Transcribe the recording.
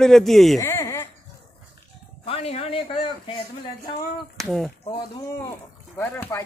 रहती है ये। हैं। पानी हानी करे खेत में ले जाओ। हाँ। खोद मुं भर।